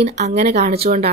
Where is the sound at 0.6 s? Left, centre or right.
Right.